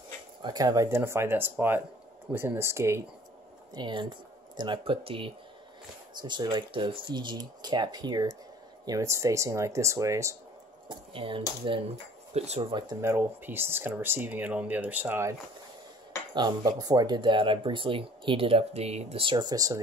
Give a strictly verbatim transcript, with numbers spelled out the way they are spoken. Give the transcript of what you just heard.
I kind of identified that spot within the skate, and then I put the essentially like the Fiji cap here, you know, it's facing like this ways, and then put sort of like the metal piece that's kind of receiving it on the other side. Um, but before I did that, I briefly heated up the, the surface of the